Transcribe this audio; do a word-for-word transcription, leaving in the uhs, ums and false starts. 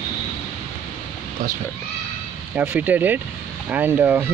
Password. I have fitted it, and uh,